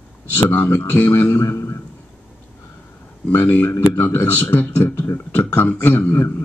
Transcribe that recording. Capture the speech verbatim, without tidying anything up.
Tsunami came in. Many did not expect it to come in.